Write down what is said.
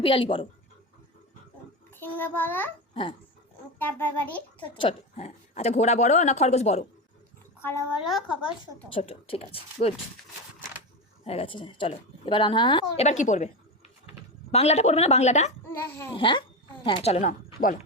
বিড়ালি বড়? সিংহ বড়। হ্যাঁ। তারপর বাড়ি ছোট। ছোট, হ্যাঁ। আচ্ছা, ঘোড়া বড় না খরগোশ বড়? খরা বড়, খবর ছোট। ছোট, ঠিক আছে, গুড, হয়ে গেছে। চলো এবার রান্না, এবার কি পড়বে? বাংলাটা পড়বে না? বাংলাটা? না, হ্যাঁ। হ্যাঁ হ্যাঁ, চলো না, বলো।